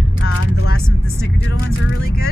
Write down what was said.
The last one, the snickerdoodle ones were really good.